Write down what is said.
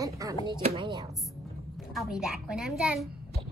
I'm gonna do my nails. I'll be back when I'm done.